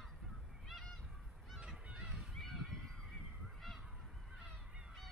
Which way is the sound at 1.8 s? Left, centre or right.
Right.